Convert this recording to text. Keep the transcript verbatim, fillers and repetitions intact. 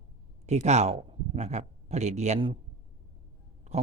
ที่เก้านะครับ ผลิตเหรียญ